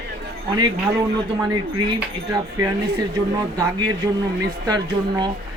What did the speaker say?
অনেক ভালো উন্নত মানের ক্রিম। এটা ফেয়ারনেসের জন্য, দাগের জন্য, মেস্তার জন্য।